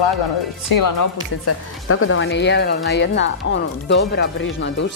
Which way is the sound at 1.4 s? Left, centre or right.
Left.